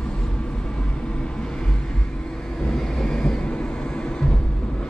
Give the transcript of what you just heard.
(no speech)